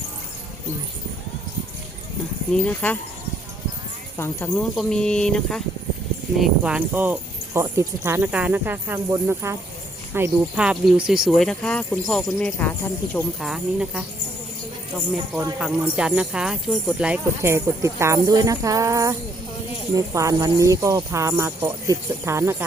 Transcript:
อ่ะนี่นะคะ ฝั่งทางนู้นก็มีนะคะ แม่ควานก็เกาะติดสถานการณ์นะคะ ข้างบนนะคะ ให้ดูภาพวิวสวยๆนะคะ คุณพ่อคุณแม่ขาท่านผู้ชมขานี่นะคะ ต้องแม่พรพังนวลจันทร์นะคะ ช่วยกดไลค์กดแชร์กดติดตามด้วยนะคะ แม่ควานวันนี้ก็พามาเกาะติดสถานการณ์